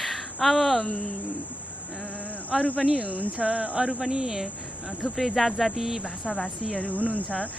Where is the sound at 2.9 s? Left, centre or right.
Right.